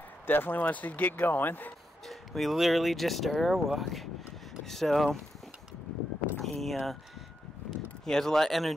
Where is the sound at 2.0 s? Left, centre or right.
Centre.